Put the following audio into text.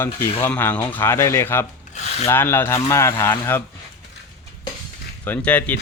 ความถี่ความห่างของขาได้เลยครับ ร้านเราทำมาตรฐานครับ สนใจติด